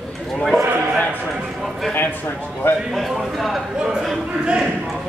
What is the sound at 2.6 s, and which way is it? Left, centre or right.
Speech, left.